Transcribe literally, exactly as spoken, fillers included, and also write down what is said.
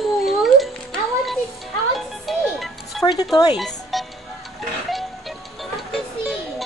I want to, I want to see. It's for the toys. I want to see.